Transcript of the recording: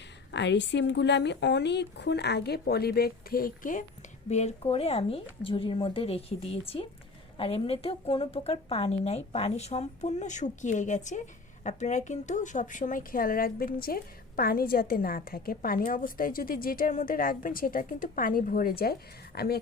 আর এই সিমগুলো আমি অনেকক্ষণ আগে পলিব্যাগ থেকে বের করে আমি ঝুড়ির মধ্যে রেখে দিয়েছি। আর এমনিতেও কোনো প্রকার পানি নাই, পানি সম্পূর্ণ শুকিয়ে গেছে। আপনারা কিন্তু সবসময় খেয়াল রাখবেন যে পানি যাতে না থাকে। পানি অবস্থায় যদি যেটার মধ্যে রাখবেন সেটা কিন্তু পানি ভরে যায়। আমি